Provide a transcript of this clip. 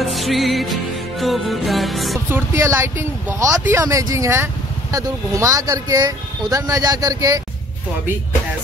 खूबसूरती है, लाइटिंग बहुत ही अमेजिंग है। दूर घुमा करके उधर ना जा करके। तो अभी।